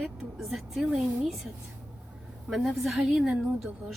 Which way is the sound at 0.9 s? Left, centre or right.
Centre.